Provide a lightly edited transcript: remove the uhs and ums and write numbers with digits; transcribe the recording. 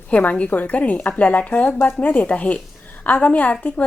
हेमांगी कुलकर्णी आपल्याला ठळक बातम्या देत आहे. आगामी आर्थिक.